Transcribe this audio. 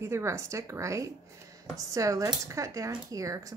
Be the rustic, right? So let's cut down here because I'm